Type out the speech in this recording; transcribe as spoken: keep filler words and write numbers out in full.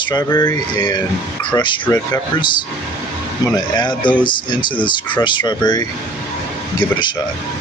Strawberry and crushed red peppers. I'm gonna add those into this crushed strawberry and give it a shot.